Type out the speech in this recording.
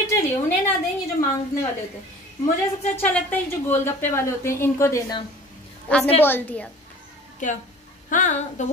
Literally उन्हें ना दें, ये जो मांगने वाले होते हैं। मुझे सबसे अच्छा लगता है ये जो गोलगप्पे वाले होते हैं, इनको देना। आपने बोल दिया। क्या? हाँ तो।